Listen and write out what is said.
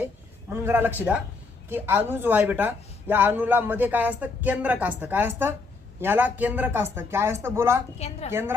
म्हणून जरा लक्ष द्या की अणू जो आहे बेटा, या अणूला मध्ये काय असतं? केंद्रक असतं. काय असतं? याला केंद्रक असतं. काय असतं बोला? केंद्रक. केंद्र.